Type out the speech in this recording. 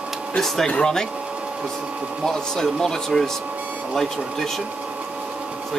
This thing running, because as I say, the monitor is a later addition. So